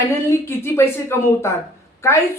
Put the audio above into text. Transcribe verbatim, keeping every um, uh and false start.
चॅनलनी किती पैसे कमवतात, काय.